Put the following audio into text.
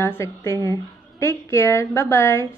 सकते हैं। Take care, bye bye.